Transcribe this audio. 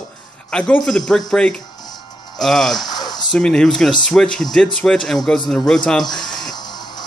I go for the Brick Break, assuming that he was going to switch. He did switch and goes into Rotom.